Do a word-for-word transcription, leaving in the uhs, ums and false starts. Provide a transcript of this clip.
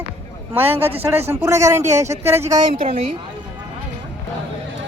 मायांगाची सडाई संपूर्ण गॅरंटी आहे. शेतकऱ्याची गाय आहे मित्रांनो ही.